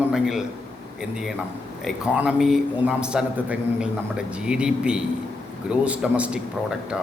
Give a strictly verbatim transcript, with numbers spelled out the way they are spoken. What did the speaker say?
എന്നുണ്ടെങ്കിൽ എന്ത് ചെയ്യണം? എക്കോണമി മൂന്നാം സ്ഥാനത്തെത്തണമെങ്കിൽ നമ്മുടെ G D P, gross domestic product.